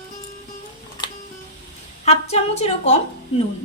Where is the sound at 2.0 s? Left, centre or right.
Left.